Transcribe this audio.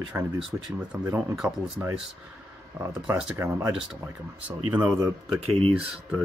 You're trying to do switching with them. They don't uncouple as nice. The plastic on them, I just don't like them. So even though the Cadeys, the